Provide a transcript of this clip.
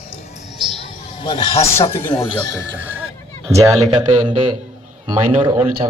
ᱢᱟᱱᱮ ᱦᱟᱥᱟ ᱛᱮᱠᱤᱱ ᱚᱞ ᱡᱟᱛᱮ ᱠᱟᱱᱟ᱾ ᱡᱟ ᱞᱮᱠᱟᱛᱮ ᱮᱱᱨᱮ minor ol chaba.